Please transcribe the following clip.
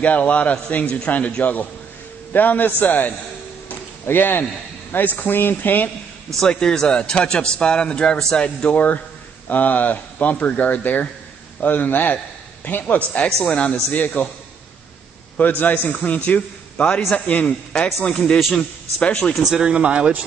Got a lot of things you're trying to juggle. Down this side, again, nice clean paint. Looks like there's a touch-up spot on the driver's side door, bumper guard there. Other than that, paint looks excellent on this vehicle. Hood's nice and clean too. Body's in excellent condition, especially considering the mileage.